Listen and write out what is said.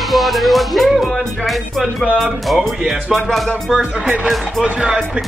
One, everyone take one, giant SpongeBob. Oh yeah, SpongeBob's up first. Okay, Liz, close your eyes, pick